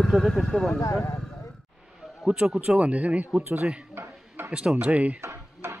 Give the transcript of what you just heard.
कुच्चो चाहिँ त्यस्तै बनिन्छ। कुच्चो कुच्चो भन्दै थियो नि, कुच्चो चाहिँ यस्तो हुन्छ है।